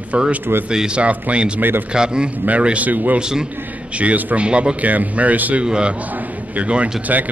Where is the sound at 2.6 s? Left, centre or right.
Right.